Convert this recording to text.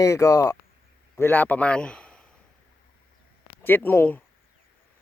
นี่ก็เวลาประมาณ 7 โมง